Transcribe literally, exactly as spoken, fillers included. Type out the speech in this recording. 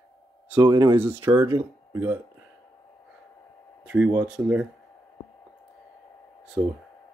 So anyways, it's charging. We got three watts in there. So.